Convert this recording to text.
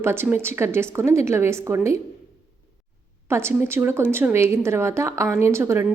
పచ్చిమిర్చి కట్ చేసుకొని దీంట్లో వేసుకోండి. పచ్చిమిర్చి కూడా కొంచెం వేగిన తర్వాత ఆనియన్స్ ఒక 2.